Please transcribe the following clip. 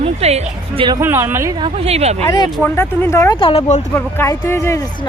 মুখটা যেরকম নর্মালি রাখো সেইভাবে। আরে ফোনটা তুমি ধরো, তাহলে বলতে পারবো। কাইত হয়ে যাচ্ছে।